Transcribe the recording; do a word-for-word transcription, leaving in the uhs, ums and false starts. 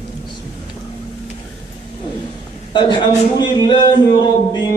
الحمد لله رب.